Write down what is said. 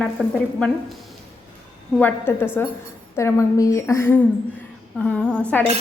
पण तरी पण वाटतं तसं. तर मग मी साड्या.